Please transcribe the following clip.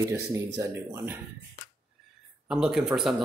Just needs a new one. I'm looking for something.